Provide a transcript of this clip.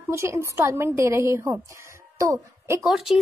मुझे इंस्टॉलमेंट दे रहे हो। तो एक और चीज़।